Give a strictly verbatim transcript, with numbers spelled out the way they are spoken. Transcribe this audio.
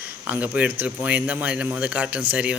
அங்கே போய் எடுத்திருப்போம். எந்த மாதிரி நம்ம வந்து காட்டன் சாரீ.